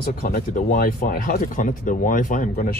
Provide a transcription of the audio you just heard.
Also connect to the Wi-Fi. How to connect to the Wi-Fi, I'm going to